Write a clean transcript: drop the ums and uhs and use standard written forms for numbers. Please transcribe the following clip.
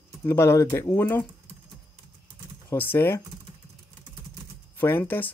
Los valores de 1, José, Fuentes.